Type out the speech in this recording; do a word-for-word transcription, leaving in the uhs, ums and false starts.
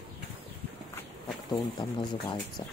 Как-то он там называется.